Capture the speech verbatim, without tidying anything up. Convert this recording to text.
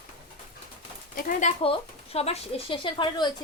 এখানে দেখো, সবার শেষের ঘরে রয়েছে।